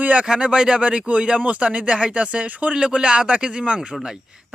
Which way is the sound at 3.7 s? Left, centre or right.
Centre.